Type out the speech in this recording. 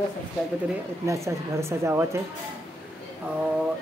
Subscribe करते रहिए। इतना अच्छा घर सजावट है और।